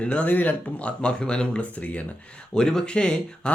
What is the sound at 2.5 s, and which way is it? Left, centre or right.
Speech, centre.